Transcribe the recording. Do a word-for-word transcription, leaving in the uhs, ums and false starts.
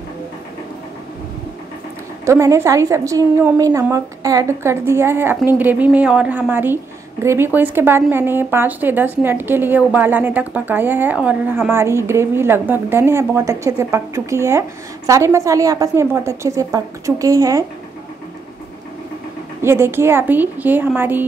तो मैंने सारी सब्जियों में नमक ऐड कर दिया है अपनी ग्रेवी में और हमारी ग्रेवी को इसके बाद मैंने पाँच से दस मिनट के लिए उबाल आने तक पकाया है और हमारी ग्रेवी लगभग डन है, बहुत अच्छे से पक चुकी है। सारे मसाले आपस में बहुत अच्छे से पक चुके हैं। ये देखिए अभी ये हमारी।